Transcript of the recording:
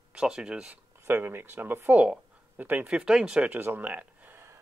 Sausages Thermomix number 4. There's been 15 searches on that.